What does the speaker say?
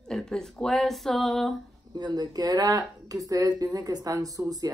El pescuezo. Y donde quiera que ustedes piensen que están sucias.